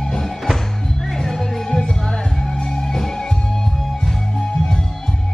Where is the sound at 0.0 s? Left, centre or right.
Centre.